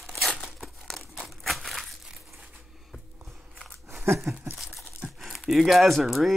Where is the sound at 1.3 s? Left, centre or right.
Centre.